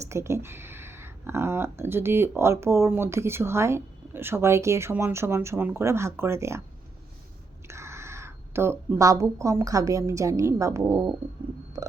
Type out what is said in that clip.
থেকে। যদি অল্পর মধ্যে কিছু হয়, সবাইকে সমান সমান সমান করে ভাগ করে দেয়া। তো বাবু কম খাবে আমি জানি, বাবু।